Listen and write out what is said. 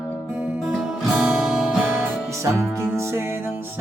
Isang kinsenang.